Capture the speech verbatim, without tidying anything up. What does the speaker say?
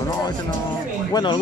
No, ese no. Bueno,